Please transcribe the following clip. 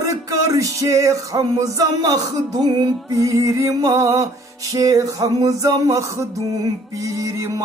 کٔر شیخ حمزہ مخدوم پیٖرِ ما، شیخ حمزہ مخدوم پیٖرِ ما۔